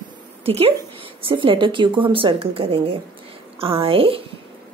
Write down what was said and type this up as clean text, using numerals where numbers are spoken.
ठीक है, सिर्फ लेटर Q को हम सर्कल करेंगे। आई।